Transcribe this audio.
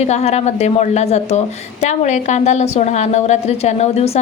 आहारामध्ये मोडला जातो. त्यामुळे कांदा लसूण हा नवरात्रीच्या 9 दिवसांमध्ये.